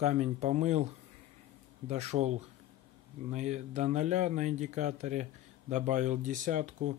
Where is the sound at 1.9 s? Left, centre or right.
Right.